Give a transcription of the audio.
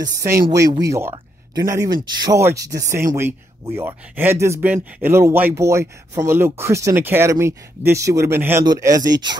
The same way we are. They're not even charged the same way we are. Had this been a little white boy from a little Christian academy, this shit would have been handled as a